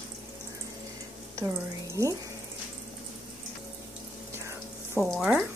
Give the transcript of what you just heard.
3, 4.